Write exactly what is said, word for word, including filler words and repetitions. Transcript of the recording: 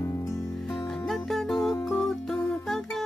あなたの言葉が。